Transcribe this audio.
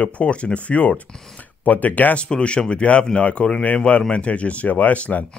A port in a fjord. But the gas pollution we have now, according to the Environment Agency of Iceland,